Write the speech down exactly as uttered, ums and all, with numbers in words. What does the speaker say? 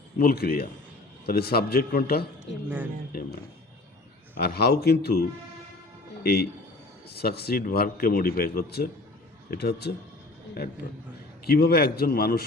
মূল ক্রিয়া। তাহলে সাবজেক্ট কোনটা? Man. A man. R how কিন্তু এই সাকসিড ভার্বকে মডিফাই করছে, এটা হচ্ছে অ্যাডভার্ব। কিভাবে একজন মানুষ।